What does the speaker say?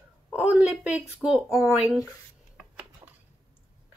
Only pigs go oink.